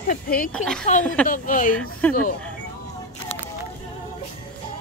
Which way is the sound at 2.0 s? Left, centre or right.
Centre.